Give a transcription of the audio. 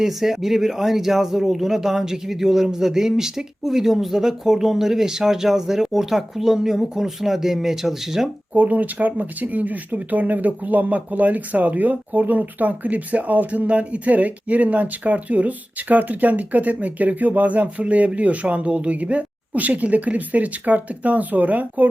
Neredeyse birebir aynı cihazlar olduğuna daha önceki videolarımızda değinmiştik. Bu videomuzda da kordonları ve şarj cihazları ortak kullanılıyor mu konusuna değinmeye çalışacağım. Kordonu çıkartmak için ince uçlu bir tornavida kullanmak kolaylık sağlıyor. Kordonu tutan klipsi altından iterek yerinden çıkartıyoruz. Çıkartırken dikkat etmek gerekiyor. Bazen fırlayabiliyor şu anda olduğu gibi. Bu şekilde klipsleri çıkarttıktan sonra